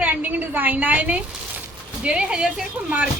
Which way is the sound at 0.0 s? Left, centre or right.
Right.